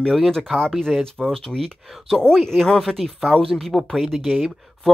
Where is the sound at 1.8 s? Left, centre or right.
Centre.